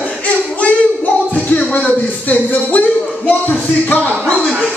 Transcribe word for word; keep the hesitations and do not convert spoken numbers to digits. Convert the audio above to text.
If we want to get rid of these things, if we want to see God really